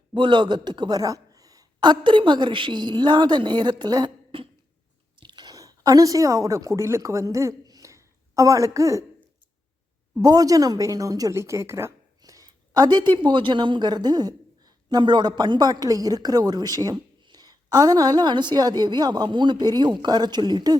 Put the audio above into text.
பூலோகத்துக்கு வரா. அத்ரி மகரிஷி இல்லாத நேரத்தில் அனுசுயாவோட குடிலுக்கு வந்து அவளுக்கு போஜனம் வேணும்னு சொல்லி கேட்குறா. அதிதி போஜனம்ங்கிறது நம்மளோட பண்பாட்டில் இருக்கிற ஒரு விஷயம். அதனால் அனுசுயாதேவி அவள் 3 பேரையும் உட்கார சொல்லிட்டு